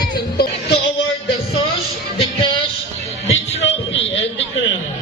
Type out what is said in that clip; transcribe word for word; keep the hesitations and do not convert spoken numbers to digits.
To award the sash, the cash, the trophy, and the crown.